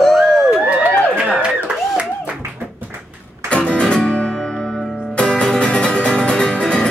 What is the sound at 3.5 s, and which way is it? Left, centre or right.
Music, left.